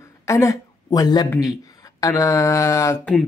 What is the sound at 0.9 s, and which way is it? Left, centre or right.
Speech, left.